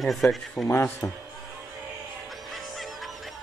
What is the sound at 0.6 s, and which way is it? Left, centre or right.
Speech, left.